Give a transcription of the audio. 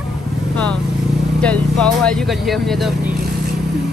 हाँ चल पाव भाजी कर लिया हमने तो अपनी।